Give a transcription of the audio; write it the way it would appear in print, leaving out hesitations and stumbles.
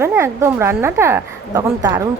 না একদম রান্নাটা, তখন দারুণ।